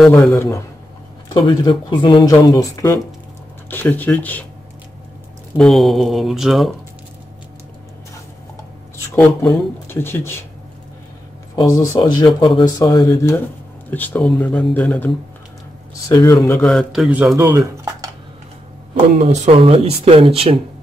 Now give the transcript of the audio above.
Olaylarına. Tabii ki de kuzunun can dostu kekik bolca. Hiç korkmayın, kekik fazlası acı yapar vesaire diye hiç de olmuyor. Ben denedim. Seviyorum da, gayet de güzel de oluyor. Ondan sonra isteyen için.